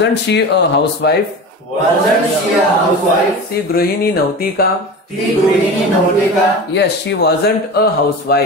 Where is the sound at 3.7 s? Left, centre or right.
Left.